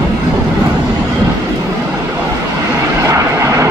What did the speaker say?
(no speech)